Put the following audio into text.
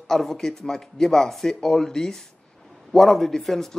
Advocate Mark Geba, se ɔl dis. Wan ɔf di difɛns